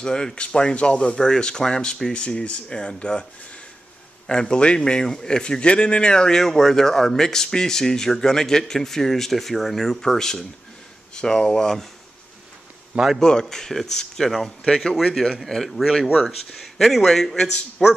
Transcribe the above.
It explains all the various clam species, and believe me, if you get in an area where there are mixed species, you're going to get confused if you're a new person. So my book, it's, you know, take it with you, and it really works. Anyway, we're